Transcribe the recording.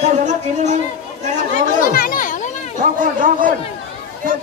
สมัครกินได้ไหม เอาเลยมาเลย เอาเลยมา สองคน สองคน